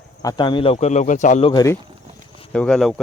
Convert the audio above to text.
आता आम्ही लवकर लवकर चाललो घरी. हे बघा लवकर.